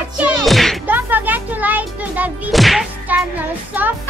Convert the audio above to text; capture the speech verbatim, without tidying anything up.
Don't forget to like to the videos channel. So,